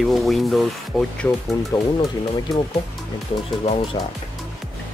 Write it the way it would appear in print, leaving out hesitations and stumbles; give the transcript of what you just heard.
Windows 8.1, si no me equivoco. Entonces vamos a